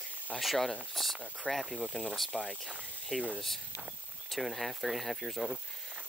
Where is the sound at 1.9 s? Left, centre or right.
Left.